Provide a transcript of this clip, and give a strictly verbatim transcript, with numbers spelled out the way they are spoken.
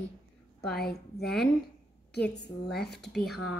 By then gets left behind.